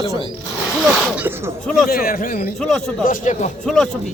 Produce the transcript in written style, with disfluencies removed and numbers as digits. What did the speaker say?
1600, 1600, 1610, 1620।